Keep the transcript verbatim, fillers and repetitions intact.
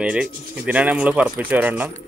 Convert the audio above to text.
ഇതിനാണ് നമ്മൾ പറപ്പിച്ച ഒരെണ്ണം.